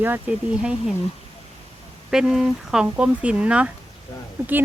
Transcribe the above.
ยอดเจดีย์ให้เห็น เป็นของกรมศิลป์เนาะ เมื่อกี้